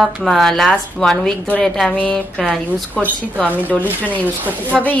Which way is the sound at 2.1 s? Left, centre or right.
Centre.